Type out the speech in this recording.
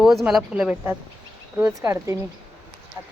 रोज मला फुलं भेटतात, रोज काढते मी.